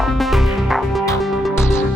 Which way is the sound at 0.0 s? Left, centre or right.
Centre.